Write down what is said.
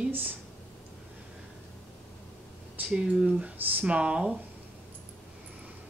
Too small.